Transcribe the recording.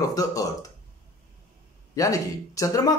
Of the earth. यानी कि चंद्रमा।